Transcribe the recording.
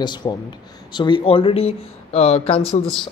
Is formed. So we already cancel this.